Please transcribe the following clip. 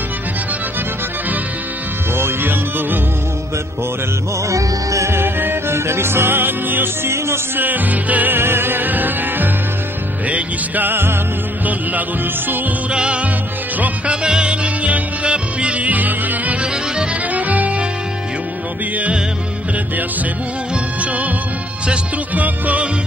Hoy anduve por el monte de mis años inocentes, pellizcando la dulzura roja del ñangapirí. Y un noviembre de hace mucho se estrujó con